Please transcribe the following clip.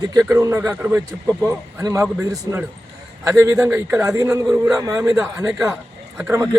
దిక్కెక్కడ ఉన్నావు అక్కడ పోయి చెప్పుకోపో అని మాకు బెదిరిస్తున్నాడు. అదేవిధంగా ఇక్కడ అదిగినందుకు కూడా మా మీద అనేక అక్రమ.